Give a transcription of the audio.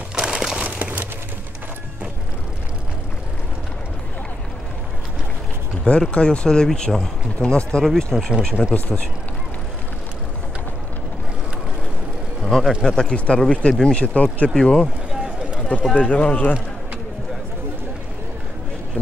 Berka Joselewicza. I to na Starowiślną się musimy dostać. No, jak na takiej Starowiślnej by mi się to odczepiło, to podejrzewam, że